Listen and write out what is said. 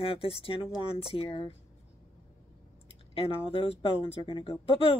Have this Ten of Wands here, and all those bones are going to go boom.